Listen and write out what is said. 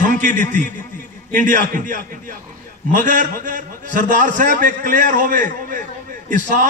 دھمکی ݙتی انڈیا کوں۔ مگر سردار صاحب، ہک کلیئر ہووے، اسحاق۔